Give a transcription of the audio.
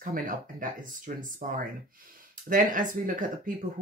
coming up and that is transpiring. Then as we look at the people who